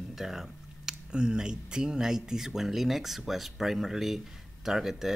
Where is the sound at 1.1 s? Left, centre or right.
Centre.